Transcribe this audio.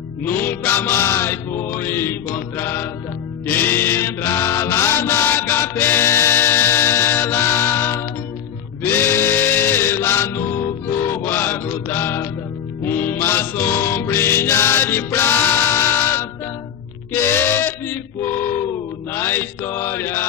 Nunca mais foi encontrada. Quem entra lá na capela vê lá no forro agrudada uma sombrinha de prata que ficou na história.